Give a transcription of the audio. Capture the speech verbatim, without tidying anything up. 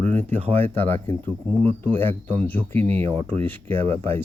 পরিণতি হয়। তারা কিন্তু মূলত একদম ঝুঁকি নিয়ে অটো রিক্সা বা।